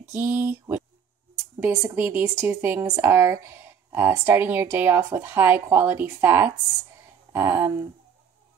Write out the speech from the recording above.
Ghee, which basically these two things are starting your day off with high quality fats.